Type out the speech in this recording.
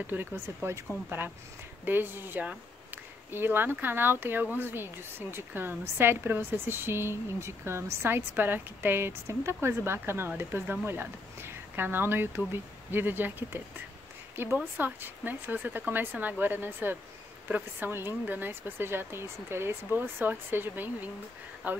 Que você pode comprar desde já. E lá no canal tem alguns vídeos indicando série para você assistir, indicando sites para arquitetos, tem muita coisa bacana lá, depois dá uma olhada. Canal no YouTube Vida de Arquiteto. E boa sorte, né? Se você está começando agora nessa profissão linda, né? Se você já tem esse interesse, boa sorte, seja bem-vindo ao